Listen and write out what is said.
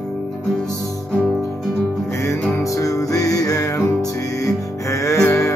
Into the empty.